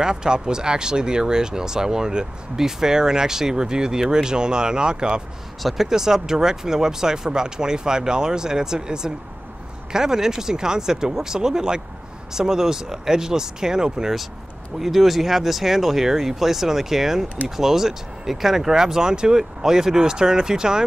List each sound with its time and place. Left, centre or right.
0.0 s speech: centre
5.6 s speech: centre
5.9 s speech: centre
14.8 s speech: centre